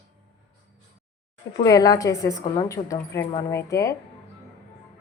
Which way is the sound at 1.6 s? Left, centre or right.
Centre.